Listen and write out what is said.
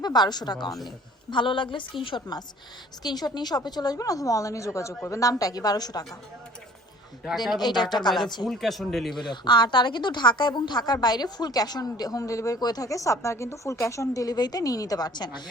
1200 টাকা অনলি। ভালো লাগলে screenshot মাস, স্ক্রিনশট নিয়ে শপে চলে আসবেন অথবা অনলাইনে যোগাযোগ করবেন। দামটা কি 1200 টাকা। ঢাকা এবং ঢাকার এইটা একটা কালার আছে। বাইরে Full cash on delivery আপু। আর তারা কিন্তু ঢাকা এবং ঢাকার বাইরে full cash on home delivery করে থাকে। সো আপনারা কিন্তু full cash on ডেলিভারিতে নিয়ে নিতে পারছেন। আগে।